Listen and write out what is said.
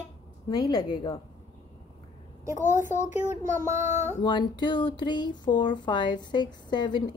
नहीं लगेगा। देखो, सो क्यूट मम्मा। 1 2 3 4 5 6 7।